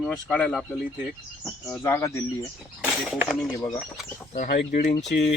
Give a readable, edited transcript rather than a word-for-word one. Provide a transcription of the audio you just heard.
Wash काढायला आपल्याला इथे एक जागा दिली आहे. इथे एक ओपनिंग आहे बघा. तर हा एक 1.5 इंची.